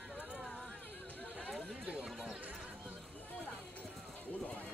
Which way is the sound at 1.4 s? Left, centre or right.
Right.